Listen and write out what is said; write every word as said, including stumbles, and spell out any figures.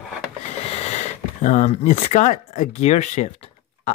Um, it's got a gear shift.